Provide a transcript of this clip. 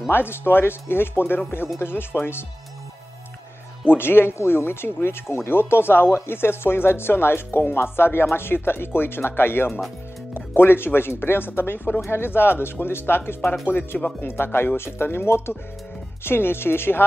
Mais histórias e responderam perguntas dos fãs. O dia incluiu meet and greet com Ryo Tozawa e sessões adicionais com Masaru Yamashita e Koichi Nakayama. Coletivas de imprensa também foram realizadas, com destaques para a coletiva com Takayoshi Tanimoto, Shinichi Ishihara.